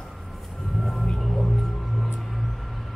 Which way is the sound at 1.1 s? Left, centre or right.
Centre.